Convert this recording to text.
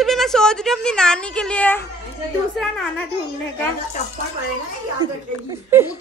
भी मैं सोच रही हूँ अपनी नानी के लिए दूसरा नाना ढूंढने का।